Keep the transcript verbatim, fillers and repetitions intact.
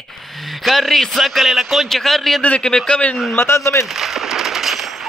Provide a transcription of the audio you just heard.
Harry, sácale la concha, Harry, antes de que me acaben matándome.